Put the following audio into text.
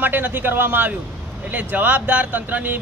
માટે નથી કરવામાં આવ્યું? એટલે જવાબદાર તંત્રની.